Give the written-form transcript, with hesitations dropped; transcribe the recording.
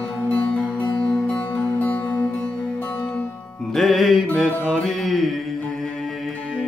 Değme tabip.